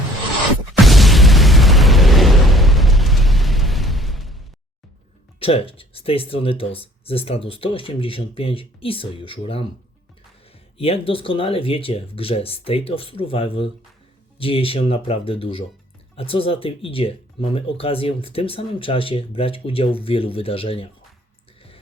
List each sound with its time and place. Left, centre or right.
0.7 s explosion: centre
5.4 s speech: left
10.8 s speech: left